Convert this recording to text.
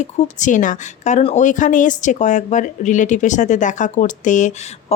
খুব চেনা, কারণ ও এখানে এসছে কয়েকবার রিলেটিভের সাথে দেখা করতে।